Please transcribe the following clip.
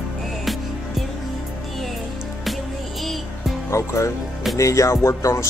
And then we eat. Okay. And then y'all worked on the